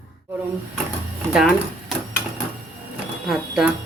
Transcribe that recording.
গরম ডান ভাতটা।